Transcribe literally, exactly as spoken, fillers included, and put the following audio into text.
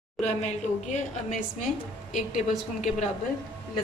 पूरा मेल्ट हो गया। अब मैं इसमें एक टेबलस्पून के बराबर।